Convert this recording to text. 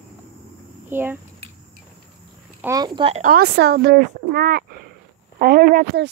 Here. And but also there's not, I heard that there's